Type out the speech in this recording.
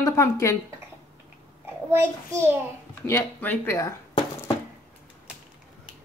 The pumpkin. Right there. Yep, right there.